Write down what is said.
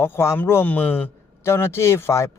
ความร่วมมือเจ้าหน้าที่ฝ่าย